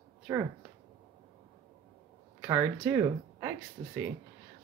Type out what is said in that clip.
Through. Card 2, ecstasy.